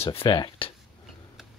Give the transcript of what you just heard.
Effect.